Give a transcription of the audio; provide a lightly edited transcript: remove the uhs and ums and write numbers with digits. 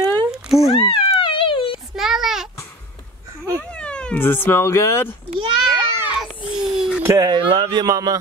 Smell it. Does it smell good? Yes. Okay, love you, Mama.